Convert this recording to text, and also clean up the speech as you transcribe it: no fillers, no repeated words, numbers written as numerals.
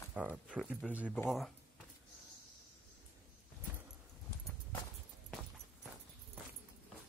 A pretty busy bar.